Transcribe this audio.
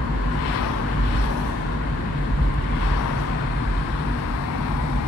(no speech)